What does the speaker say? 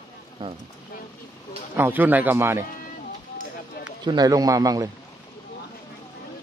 อ้าวชุดไหนกลับมาเนี่ย ชุดไหนลงมามั่งเลย